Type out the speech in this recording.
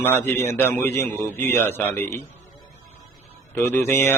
အဖြစ်ဖြင့် အသက်မွေးခြင်းကို ပြုရရှာလေ၏။ ထိုသူဆင်းရဲ